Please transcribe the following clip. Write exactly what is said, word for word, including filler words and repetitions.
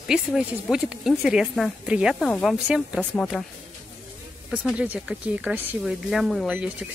Подписывайтесь, будет интересно. Приятного вам всем просмотра. Посмотрите, какие красивые для мыла есть.